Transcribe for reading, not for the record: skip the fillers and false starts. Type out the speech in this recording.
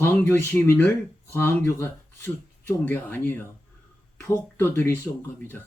광주 시민을 광주가 쏜 게 아니에요. 폭도들이 쏜 겁니다.